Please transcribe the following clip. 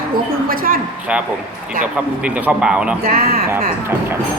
หัวพุงปลาช่อน ครับผมกินกับข้าวเปล่าเนาะ จ้า ครับผมครับครับ